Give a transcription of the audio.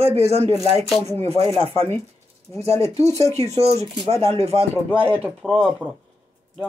Besoin de l'ail, comme vous me voyez, la famille. Vous allez, tout ce qui va dans le ventre doit être propre. Donc,